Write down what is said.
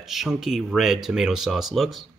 Chunky red tomato sauce looks.